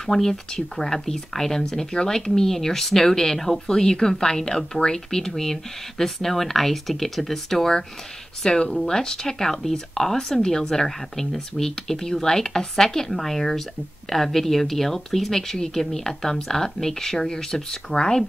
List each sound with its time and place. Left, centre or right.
0.0 s speech: centre
3.6 s speech: left
8.5 s speech: left